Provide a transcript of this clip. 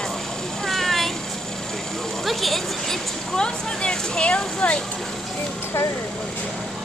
Hi. Look, it's gross how their tails like they curve.